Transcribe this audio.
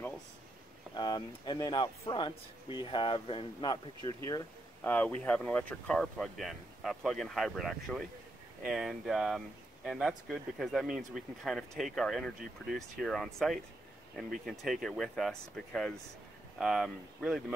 And then out front we have, and not pictured here, we have an electric car plugged in, a plug-in hybrid actually. And that's good because that means we can kind of take our energy produced here on site and we can take it with us, because really the